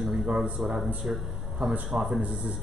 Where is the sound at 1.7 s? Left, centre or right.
Right.